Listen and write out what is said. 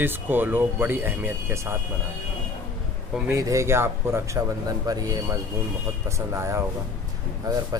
इसको लोग बड़ी अहमियत के साथ मनाते हैं। उम्मीद है कि आपको रक्षाबंधन पर ये मज़मून बहुत पसंद आया होगा। अगर।